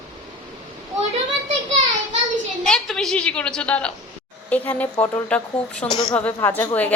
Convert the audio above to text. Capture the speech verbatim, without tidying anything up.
তুমি শিশি করেছো, দাঁড়াও। এখানে পটলটা খুব সুন্দরভাবে ভাজা হয়ে গেছে।